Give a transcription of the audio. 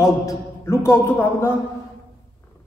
Out. Look out to baba da.